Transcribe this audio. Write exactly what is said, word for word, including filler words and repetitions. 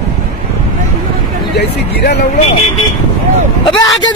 जैसे गिरा लौड़ा। अबे आगे।